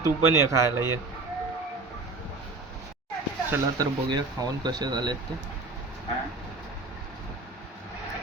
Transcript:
तू पण ये खायला ये. चला तर बघूया खाऊन कसे झालेत ते.